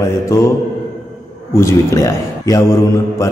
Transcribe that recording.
तो उजवीकडे आहे. यावरून.